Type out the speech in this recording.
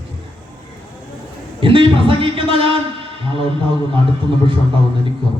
ഇന്ന് ഈ പ്രസംഗിക്കുന്ന ഞാൻ നാളെ ഉണ്ടാകുന്ന, അടുത്ത നിമിഷം ഉണ്ടാകുന്ന എനിക്ക്.